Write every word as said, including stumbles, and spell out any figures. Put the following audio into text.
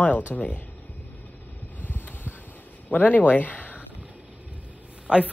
To me. But anyway, I